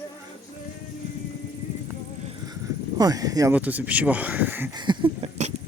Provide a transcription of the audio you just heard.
Ой, я би тут відпочивав.